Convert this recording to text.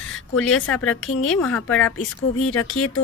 Coleus आप रखेंगे वहाँ पर आप इसको भी रखिए तो।